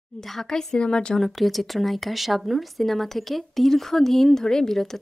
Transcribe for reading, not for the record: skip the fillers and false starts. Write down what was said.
ঢাকাই সিনেমার জনপ্রিয় চিত্রনায়িকা শাবনূর সিনেমা থেকে দীর্ঘদিন ধরে বিরত।